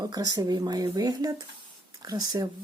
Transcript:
Красивий має вигляд, красиво.